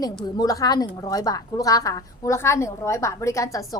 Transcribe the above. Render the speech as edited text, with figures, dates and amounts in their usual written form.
1 ผืนมูลค่า 100 บาท คุณลูกค้าค่ะ มูลค่า 100 บาท บริการจัดส่ง